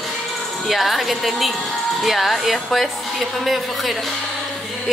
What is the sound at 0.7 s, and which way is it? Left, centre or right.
A woman's voice, centre.